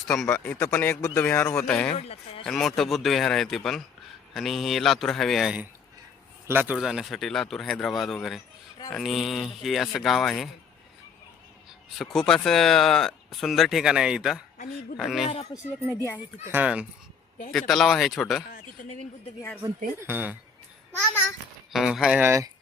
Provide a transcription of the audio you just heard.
स्तंभ. इथं पण एक बुद्ध विहार होत आहे आणि मोठं बुद्ध विहार आहे ते पण. आणि ही लातूर हायवे आहे लातूर जाण्यासाठी, लातूर, हैदराबाद वगैरे. आणि हे असं गाव आहे, असं खूप असं सुंदर ठिकाण आहे इथं. आणि बुद्ध विहारापाशी एक नदी आहे तिथे. हां, ते तलाव आहे छोटं. हा, तिथं नवीन बुद्ध विहार बनते. हां हां, हाय हाय.